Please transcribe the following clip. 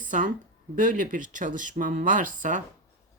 Böyle bir çalışmam varsa.